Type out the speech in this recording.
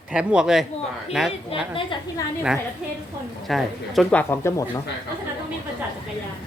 แถมหมวกเลย หมวกที่ นะ ได้จากที่ร้านเนี่ย นะ ใส่แล้วเท่ทุกคน ใช่ จนกว่าของจะหมดเนาะ ใช่ครับ เพราะฉะนั้นต้องรีบมาจัดจักรยาน